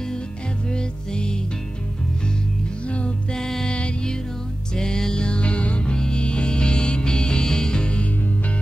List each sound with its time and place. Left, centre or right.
0.7 s music: left
3.3 s music: centre